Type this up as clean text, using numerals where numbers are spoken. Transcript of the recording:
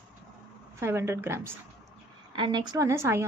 500 grams. And next one is iron.